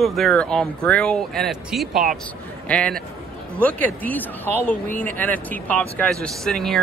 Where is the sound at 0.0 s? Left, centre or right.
Centre.